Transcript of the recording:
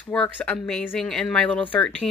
Works amazing in my little 13.